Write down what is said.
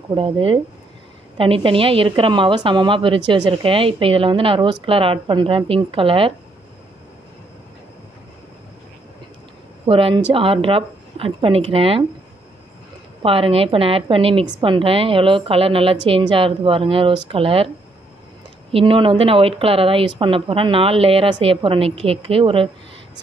கூடாது. தனித்தனியாக இருக்கிற மாவை சமமாக பிரித்து வச்சுருக்கேன். இப்போ இதில் வந்து நான் rose colour add பண்ணுறேன், பிங்க் கலர் ஒரு 5-6 ட்ராப் ஆட் பண்ணிக்கிறேன். பாருங்கள், இப்போ நான் ஆட் பண்ணி மிக்ஸ் பண்ணுறேன். எவ்வளோ கலர் நல்லா சேஞ்ச் ஆகுது பாருங்கள், ரோஸ் கலர். இன்னொன்று வந்து நான் ஒயிட் கலராக தான் யூஸ் பண்ண போகிறேன். 4 லேயராக செய்ய போகிறேன் கேக்கு. ஒரு